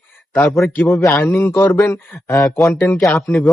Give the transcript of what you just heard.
তারপরে কিভাবে আর্নিং করবেন, কন্টেন্টকে আপনি।